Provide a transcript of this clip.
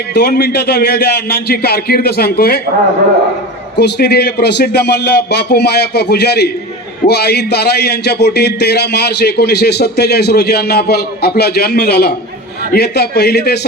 2 मिनिटाचा वेळ द्या, अण्णांची कारकीर्द सांगतोय. कुस्तीतील प्रसिद्ध मल्ल बापू मायाप्पा पुजारी व आई ताराई यांच्या पोटी 13 मार्च 1947 रोजी अण्णा आपला जन्म झाला. इयत्ता पहिली ते.